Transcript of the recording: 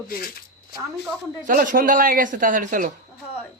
আমি কখন ready? চলো, সন্ধ্যা লাগে গেছে, তাড়াতাড়ি চলো। হয়।